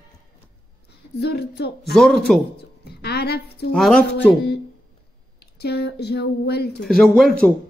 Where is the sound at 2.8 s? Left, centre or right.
Left.